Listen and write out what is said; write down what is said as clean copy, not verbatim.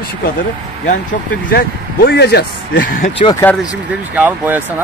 Şu kadarı. Yani çok da güzel boyayacağız. Çok kardeşim demiş ki abi boyasana.